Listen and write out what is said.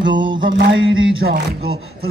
The mighty jungle.